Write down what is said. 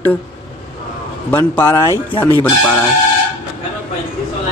बन पा रहा है या नहीं बन पा रहा है।